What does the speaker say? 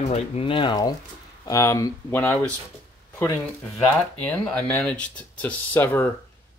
Right now, when I was putting that in, I managed to sever